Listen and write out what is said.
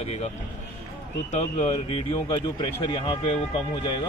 लगेगा, तो तब रेडियो का जो प्रेशर यहाँ पे है वो कम हो जाएगा।